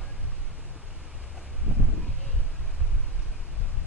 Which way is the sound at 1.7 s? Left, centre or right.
Right.